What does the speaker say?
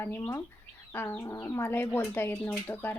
आणि मग मलाही बोलता येत नव्हतं, कारण.